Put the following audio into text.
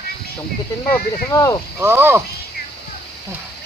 Sungkitin mo, bilisan mo. Oo.